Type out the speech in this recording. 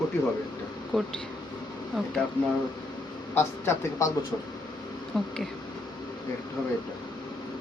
কোটি হবে একটা। কোটি। এটা আপনার 4 থেকে 5 বছর। ওকে। একটা হবে এটা।